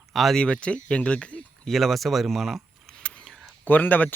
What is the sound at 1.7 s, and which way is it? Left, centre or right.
Speech, centre.